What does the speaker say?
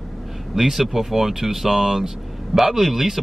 Lisa performed 2 songs. But I believe Lisa